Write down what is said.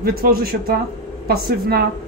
Wytworzy się ta pasywna